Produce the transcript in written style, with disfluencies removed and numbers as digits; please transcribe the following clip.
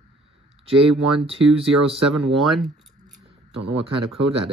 J12071. Don't know what kind of code that